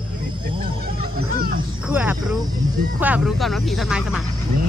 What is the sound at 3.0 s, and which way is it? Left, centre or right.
Snake, centre.